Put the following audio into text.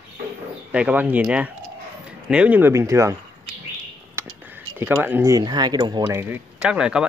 Đây các bác nhìn nhá. Nếu như người bình thường thì các bạn nhìn hai cái đồng hồ này chắc là các bạn.